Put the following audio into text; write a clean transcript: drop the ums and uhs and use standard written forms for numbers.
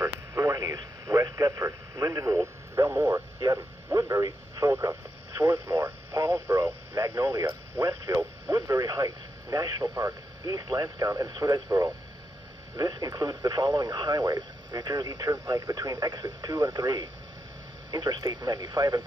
Voorhees, West Deptford, Lindenwold, Bellmore, Yeadon, Woodbury, Folcroft, Swarthmore, Paulsboro, Magnolia, Westville, Woodbury Heights, National Park, East Lansdowne, and Swedesboro. This includes the following highways: New Jersey Turnpike between exits 2 and 3, Interstate 95 and